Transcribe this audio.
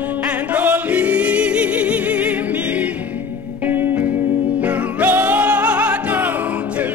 And don't leave me. No, don't you.